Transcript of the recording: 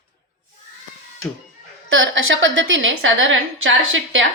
तर अशा पद्धतीने साधारण 4 शिट्ट्या.